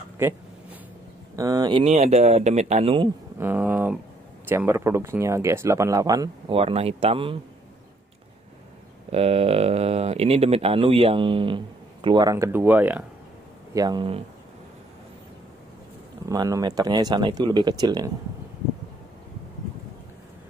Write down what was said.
Oke. Ini ada Demit Anu, chamber produksinya GS88 warna hitam. Ini Demit Anu yang keluaran kedua ya, yang manometernya di sana itu lebih kecil ya.